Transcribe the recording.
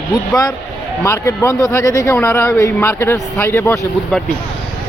বুধবার মার্কেট বন্ধ থাকে দেখে ওনারা এই মার্কেটের সাইডে বসে বুধবার দিন।